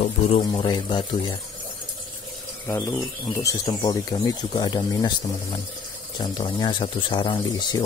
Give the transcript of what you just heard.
Burung murai batu ya. Lalu untuk sistem poligami juga ada minus teman-teman. Contohnya satu sarang diisi